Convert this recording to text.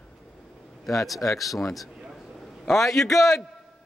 That's excellent. All right, you're good.